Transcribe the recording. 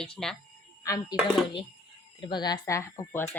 ना आमटी बनवली. तर बघा, असा उपवास आहे.